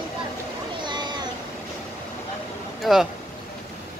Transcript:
เออ